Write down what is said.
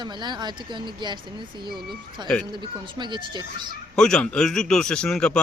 Muhtemelen artık önlük giyerseniz iyi olur tarzında bir konuşma geçecektir. Hocam, özlük dosyasının kapanması.